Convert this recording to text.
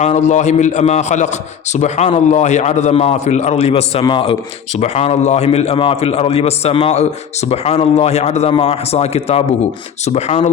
സുബ്ഹാനല്ലാഹി മിൽഅ മാ ഖലഖ്, സുബ്ഹാനല്ലാഹി അദദ മാ ഫിൽ അർളി വസ്സമാ, സുബ്ഹാനല്ലാഹി മിൽഅ മാ ഫിൽ അർളി വസ്സമാ, സുബ്ഹാനല്ലാഹി അദദ മാ അഹ്സാ കിതാബുഹു, സുബ്ഹാന.